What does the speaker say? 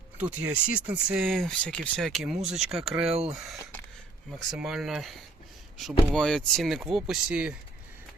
Тут є асистенси, всякі-всякі, музичка, крел. Максимально, що буває, цінник в описі.